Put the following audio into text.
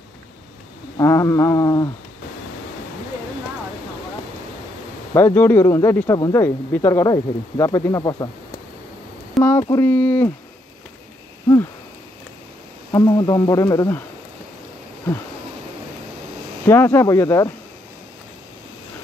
आमा भाइ जोडीहरू हुन्छ है, डिस्टर्ब हुन्छ है, विचार गर है फेरि जापेतिमा पस्छ। माकुरी आमा दम बढ्यो मेरो त, त्यहाँ चाहिँ भयो त यार।